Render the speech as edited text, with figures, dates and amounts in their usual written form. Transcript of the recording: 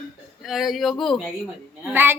योगू. Maggi.